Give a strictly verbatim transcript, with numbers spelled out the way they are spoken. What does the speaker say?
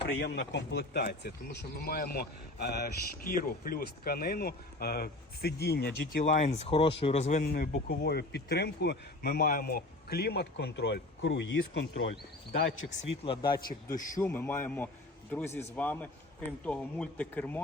Приємна комплектація, тому що ми маємо е, шкіру плюс тканину, е, сидіння G T Line з хорошою розвиненою боковою підтримкою. Ми маємо клімат-контроль, круїз-контроль, датчик світла, датчик дощу. Ми маємо, друзі, з вами, крім того, мультикермо.